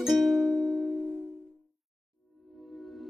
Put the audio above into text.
(no speech)